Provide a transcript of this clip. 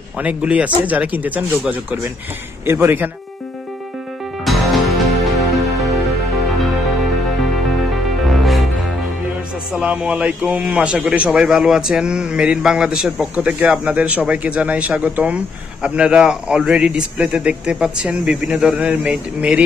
অনেকগুলি আছে, যারা কিনতে চান যোগাযোগ করবেন। এরপর এখানে আসসালামু আলাইকুম, আশা করি সবাই ভালো আছেন। মেরিন বাংলাদেশের পক্ষ থেকে আপনাদের সবাইকে জানাই স্বাগতম। আপনারা অলরেডি ডিসপ্লেতে দেখতে পাচ্ছেন বিভিন্ন ধরনের মেরিন।